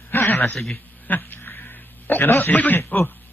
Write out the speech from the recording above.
Ala, sige. Kana si Oh, bye, bye. Oh.